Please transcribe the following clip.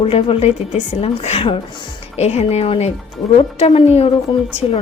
উল্টায় পাল্টাই দিতেছিলাম, কারণ এখানে অনেক রোদটা মানে ওরকম ছিল।